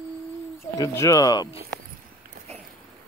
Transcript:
Good job.